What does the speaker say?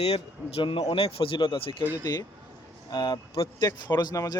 এর জন্য অনেক ফজিলত আছে। কেউ যদি প্রত্যেক ফরজ নামাজের।